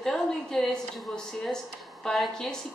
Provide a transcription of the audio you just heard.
O interesse de vocês para que esse